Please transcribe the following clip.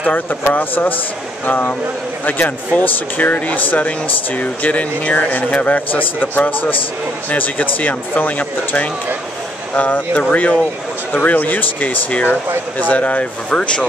Start the process. Again, full security settings to get in here and have access to the process. And as you can see, I'm filling up the tank. The real use case here is that I've virtually